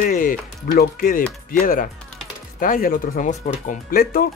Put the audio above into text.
Bloque de piedra. Está, ya lo trozamos por completo.